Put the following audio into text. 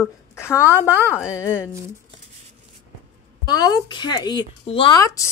Come on. Okay, lots.